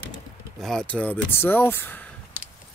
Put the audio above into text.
The hot tub itself.